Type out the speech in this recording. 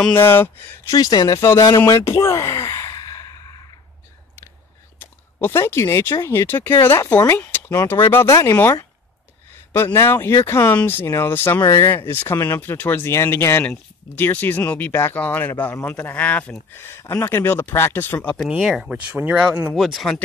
The tree stand that fell down and went. Well, thank you, nature. You took care of that for me. Don't have to worry about that anymore. But now here comes, the summer is coming up towards the end again, and deer season will be back on in about a month and a half, and I'm not going to be able to practice from up in the air, which when you're out in the woods hunting,